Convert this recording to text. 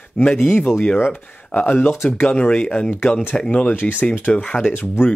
Medieval Europe, a lot of gunnery and gun technology seems to have had its roots.